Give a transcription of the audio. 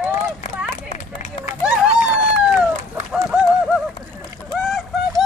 All clapping for you.